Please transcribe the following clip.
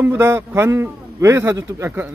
전부 다 관외 사전투표,